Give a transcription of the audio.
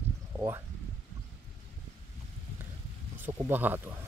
О! Соку багато.